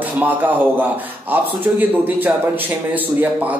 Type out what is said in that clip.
धमाका होगा। आप सोचोगे 2 3 4 5 6 महीने सूर्या 5।